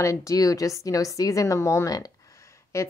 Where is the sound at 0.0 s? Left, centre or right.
Left.